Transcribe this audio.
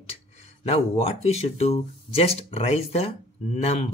Now what we should do, just raise the number.